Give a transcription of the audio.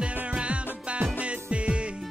Around about that day.